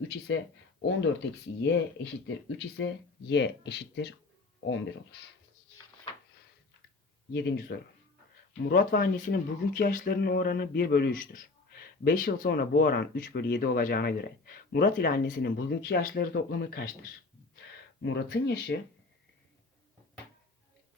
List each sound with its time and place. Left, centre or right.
0.3 s speech: left
7.3 s speech: left